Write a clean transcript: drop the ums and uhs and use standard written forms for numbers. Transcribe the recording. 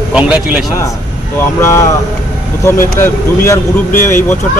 Congratulation. তো আমরা প্রথম একটা জুনিয়র গ্রুপ নিয়ে এই বছরটা।